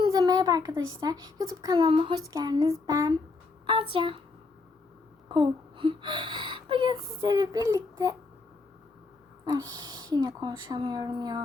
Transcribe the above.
Hepinize merhaba arkadaşlar. YouTube kanalıma hoş geldiniz. Ben Azra. Oh. Bugün sizlerle birlikte... Ay, yine konuşamıyorum ya.